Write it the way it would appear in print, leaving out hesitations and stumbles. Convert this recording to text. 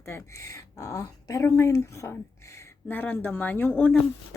Oo. Pero ngayon ko naramdaman, yung unang